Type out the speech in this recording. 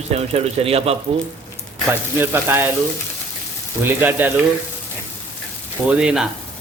చెంచాడు శనగపప్పు, పచ్చిమిరపకాయలు, ఉల్లిగడ్డలు, పుదీనా.